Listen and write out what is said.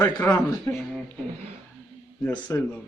Екран. Не сильно.